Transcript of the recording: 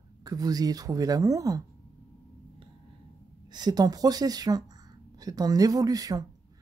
Que vous ayez trouvé l'amour. C'est en procession, c'est en évolution.